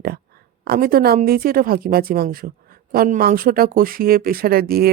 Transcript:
আমি তো নাম দিয়েছি এটা ফাঁকিবাজি মাংস, কারণ মাংসটা কষিয়ে প্রেশারে দিয়ে।